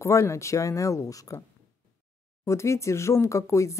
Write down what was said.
Буквально чайная ложка. Вот видите, жом какой.